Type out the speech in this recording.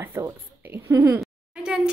I thought so. My dentist.